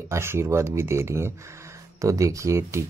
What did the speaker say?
आशीर्वाद भी दे रही हैं। तो देखिए।